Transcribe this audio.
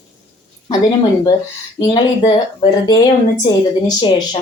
അതിനു മുൻപ് നിങ്ങളിത് വെറുതെ ഒന്ന് ചെയ്തതിന് ശേഷം.